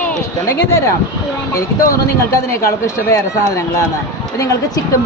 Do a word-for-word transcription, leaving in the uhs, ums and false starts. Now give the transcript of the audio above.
ഇഷ്ടമുണ്ടെങ്കിൽ തരാം. എനിക്ക് തോന്നുന്നു നിങ്ങൾക്ക് അതിനേക്കാളൊക്കെ ഇഷ്ടം വേറെ സാധനങ്ങളാണ്. അപ്പൊ നിങ്ങൾക്ക് ചിക്കൻ.